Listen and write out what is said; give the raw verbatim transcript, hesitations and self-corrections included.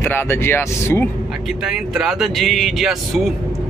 Entrada de Açu. Aqui tá a entrada de, de Açu.